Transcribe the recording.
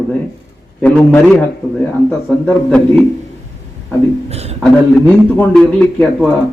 ಕೆಲವು ಮರಿ ಹಾಕ್ತದೆ. ಅಂಥ ಸಂದರ್ಭದಲ್ಲಿ ಅದಲ್ಲಿ ನಿಂತ್ಕೊಂಡು ಇರಲಿಕ್ಕೆ ಅಥವಾ.